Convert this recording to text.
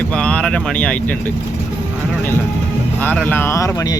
ഇപ്പോൾ 6:30 മണിയായിട്ടുണ്ട്. 6 മണിയല്ല, 6 6 മണി.